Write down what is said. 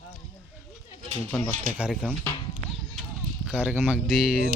तुम्ही पण बघताय कार्यक्रम. कार्यक्रम अगदी.